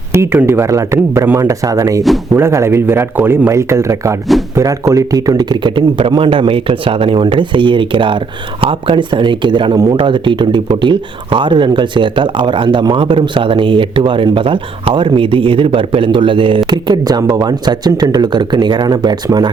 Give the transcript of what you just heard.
T20 வரலாற்றின் பிரம்மாண்ட சாதனை. உலக அளவில் விராட் கோலி மைல்கல் ரெக்கார்ட். விராட் கோலி T20 கிரிக்கெட்டின் பிரம்மாண்ட மைல்கல் சாதனை ஒன்றை செய்ய இருக்கிறார். ஆப்கானிஸ்தான் அணிக்கு எதிரான மூன்றாவது T20 போட்டியில் 6 ரன்கள் சேர்த்தால் அவர் அந்த மாபெரும் சாதனையை எட்டுவார் என்பதால் அவர் மீது எதிர்பார்ப்பு எழுந்துள்ளது. கிரிக்கெட் ஜாம்பவான் சச்சின் டெண்டுல்கருக்கு நிகரான பேட்ஸ்மேனாக.